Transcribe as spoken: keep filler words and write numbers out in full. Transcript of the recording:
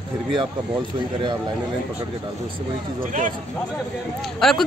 फिर भी आपका बॉल स्विंग करे, आप लाइन लाइन पकड़ के डाल दो, इससे बड़ी चीज़ और क्या हो सकती है। और आपको।